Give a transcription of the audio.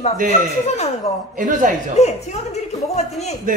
막 네. 팍 솟아나는 거. 에너자이저. 네, 제가 근데 이렇게 먹어봤더니.